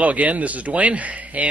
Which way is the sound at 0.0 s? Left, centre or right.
Right.